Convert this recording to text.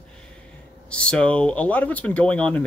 So a lot of what's been going on in the